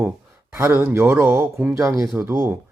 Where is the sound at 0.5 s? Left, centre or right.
Right.